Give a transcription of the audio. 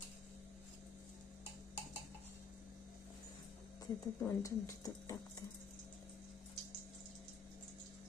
तिथं 2 चमचे तूप टाकते.